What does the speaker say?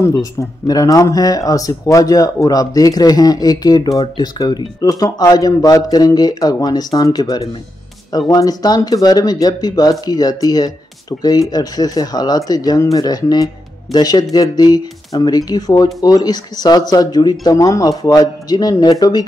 दोस्तों, मेरा नाम है आसिफ ख्वाजा और आप देख रहे हैं AK.Discovery। दोस्तों, आज हम बात करेंगे अफ़गानिस्तान के बारे में। अफ़गानिस्तान के बारे में जब भी बात की जाती है तो कई अरसे से हालात जंग में रहने, दहशतगर्दी, अमरीकी फ़ौज और इसके साथ साथ जुड़ी तमाम अफवाज जिन्हें नेटो भी।